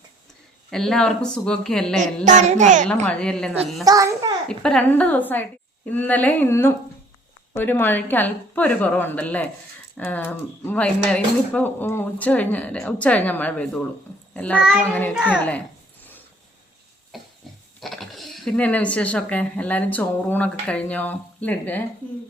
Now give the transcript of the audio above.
എല്ലാവർക്കും സുഖമൊക്കെയല്ലേ? എല്ലാവർക്കും നല്ല മഴയല്ലേ? നല്ല ഇപ്പൊ 2 ദിവസമായിട്ട് ഇന്നലെ ഇന്നും ഒരു മഴയ്ക്ക് അല്പം ഒരു കുറവുണ്ടല്ലേ? വൈകുന്നേരം ഇന്നിപ്പോ ഉച്ച കഴിഞ്ഞാൽ മഴ പെയ്തോളൂ. എല്ലാവർക്കും അങ്ങനെയൊക്കെയല്ലേ? പിന്നെ എന്നാ വിശേഷമൊക്കെ? എല്ലാവരും ചോറൂണൊക്കെ കഴിഞ്ഞോ അല്ലേ?